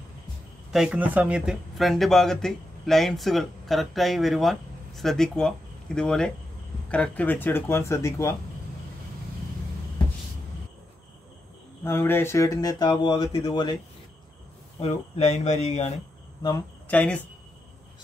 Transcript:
തയ്ക്കുന്ന സമയത്ത് ഫ്രണ്ട് ഭാഗത്ത് ലൈൻസുകൾ കറക്റ്റായി വരുവാൻ ശ്രദ്ധിക്കുക. ഇതുപോലെ കറക്റ്റ് വെച്ചെടുക്കുവാൻ ശ്രദ്ധിക്കുക. നാം ഇവിടെ ഷർട്ടിന്റെ താവ് ഭാഗത്ത് ഇതുപോലെ ഒരു ലൈൻ വരികയാണ്. നാം ചൈനീസ്